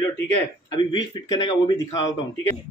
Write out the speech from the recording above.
ठीक है। अभी व्हील फिट करने का वो भी दिखा देता हूँ, ठीक है।